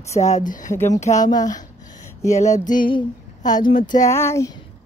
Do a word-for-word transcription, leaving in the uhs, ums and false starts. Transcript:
צד, וגם כמה ילדים, עד מתי?